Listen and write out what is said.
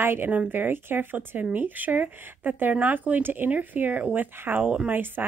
And I'm very careful to make sure that they're not going to interfere with how my